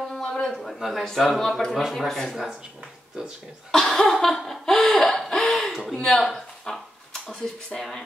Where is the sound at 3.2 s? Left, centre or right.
Centre.